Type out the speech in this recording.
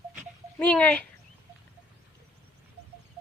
นี่ไง